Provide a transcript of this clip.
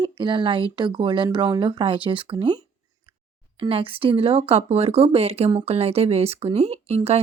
ఇలా light golden బ్రౌన్లో fry చేసుకుని next ఇందులో కప్పు వరకు బీరకాయ ముక్కలను అయితే వేసుకుని ఇంకా.